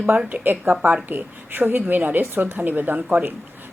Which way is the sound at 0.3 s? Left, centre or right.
Right.